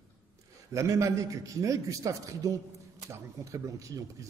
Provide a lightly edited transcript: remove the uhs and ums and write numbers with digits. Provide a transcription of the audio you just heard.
La même année que Quinet, Gustave Tridon, qui a rencontré Blanqui en prison,